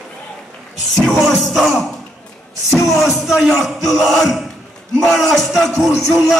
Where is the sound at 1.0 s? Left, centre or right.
Centre.